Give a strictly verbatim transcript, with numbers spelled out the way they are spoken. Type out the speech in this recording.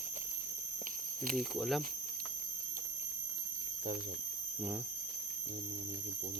Hindi ko alam. Tara, sir. Ha? May mga malaking puno.